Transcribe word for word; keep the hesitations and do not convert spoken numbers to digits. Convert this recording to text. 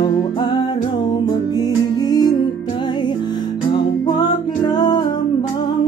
Araw-araw maghihintay, hawak lamang.